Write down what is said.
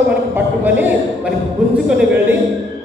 మనకి పట్టుకొని మనకి గుంజుకొని వెళ్ళి.